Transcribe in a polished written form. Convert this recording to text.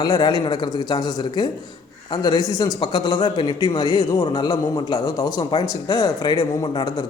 நல்ல ரேலி நடக்கிறதுக்கு சான்சஸ் இருக்குது. அந்த ரெசிஸ்டன்ஸ் பக்கத்தில் தான் இப்போ நிஃப்டி மாதிரியே இதுவும் ஒரு நல்ல மூவ்மெண்ட்டில், அதாவது 1000 பாயிண்ட்ஸ் கிட்ட ஃப்ரைடே மூவ்மெண்ட் நடந்துருது.